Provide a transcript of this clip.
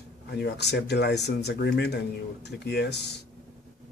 And you accept the license agreement and you click yes.